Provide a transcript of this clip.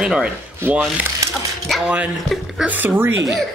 All right, 1 on 3.